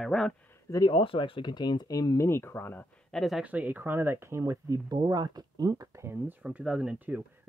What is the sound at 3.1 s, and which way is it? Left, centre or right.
Speech, centre.